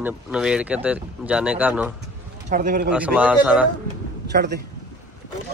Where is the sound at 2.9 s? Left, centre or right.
Centre.